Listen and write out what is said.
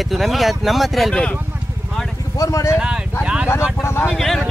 ಆಯ್ತು, ನಮಗೆ ನಮ್ಮ ಹತ್ರ ಹೇಳ್ಬೇಡಿ. ಫೋನ್ ಮಾಡಿ.